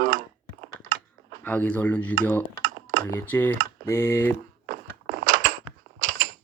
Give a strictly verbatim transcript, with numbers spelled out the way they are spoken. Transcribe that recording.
박에서 얼른 죽여. 알겠지? 네.